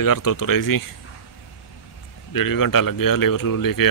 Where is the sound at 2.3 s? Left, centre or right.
Left.